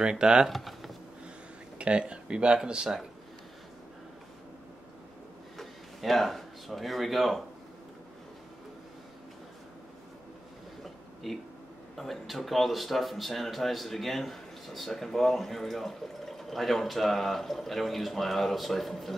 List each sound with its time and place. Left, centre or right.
0.0 s speech: centre
0.5 s speech: centre
1.8 s speech: right
5.6 s speech: centre
11.2 s speech: centre